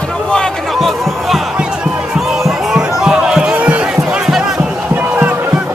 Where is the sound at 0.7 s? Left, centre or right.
Centre.